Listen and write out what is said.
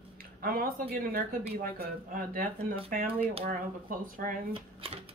I'm also getting there could be like a death in the family or of a close friend.